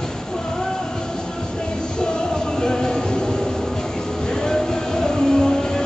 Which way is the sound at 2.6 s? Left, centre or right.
Left.